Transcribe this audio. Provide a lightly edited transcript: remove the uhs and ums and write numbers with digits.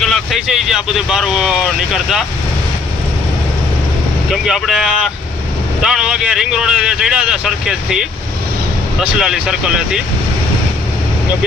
કલાક થઈ છે જે આ બધું બહાર નીકળતા, કેમ કે આપણે 3 વાગે રિંગ રોડે ચડ્યા હતા સરખેજથી, અસલાલી સર્કલેથી.